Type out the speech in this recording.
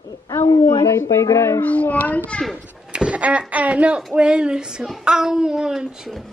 I want Дай поиграешь. I want you. I know when so I want you.